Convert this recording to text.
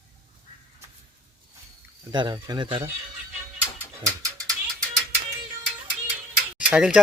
দাঁড়া, ওখানে দাঁড়া, দাঁড়া। সাইকেল।